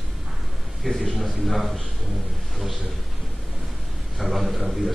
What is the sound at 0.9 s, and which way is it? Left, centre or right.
Speech, centre.